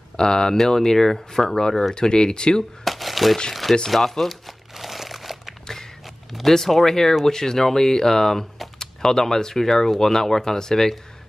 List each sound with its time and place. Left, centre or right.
0.2 s speech: left
0.7 s speech: centre
2.0 s speech: left
2.8 s a sound: centre
3.7 s speech: centre
4.2 s crumpling: centre
5.7 s a sound: centre
6.7 s speech: centre